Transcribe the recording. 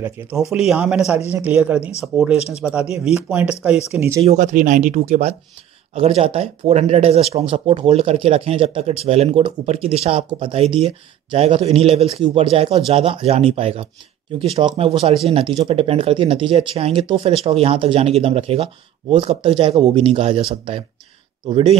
रखे। तो होपफुली यहाँ मैंने सारी चीज़ें क्लियर कर दी, सपोर्ट रेजिस्टेंस बता दिए, वीक पॉइंट इसका इसके नीचे ही होगा 392 के बाद अगर जाता है 400 as a strong support hold करके रखें जब तक, it's well and good. ऊपर की दिशा आपको पता ही दी है, जाएगा तो इन्हीं लेवल्स के ऊपर जाएगा और ज़्यादा जा नहीं पाएगा, क्योंकि स्टॉक में वो सारी चीज़ें नतीजों पर डिपेंड करती है। नतीजे अच्छे आएंगे तो फिर स्टॉक यहाँ तक जाने की दम रखेगा, वो कब तक जाएगा वो भी नहीं कहा जा सकता है। तो वीडियो।